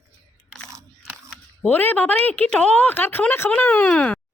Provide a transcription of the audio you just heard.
ওরে বাবারে, কি টক, আর খাবো না, খাবো না।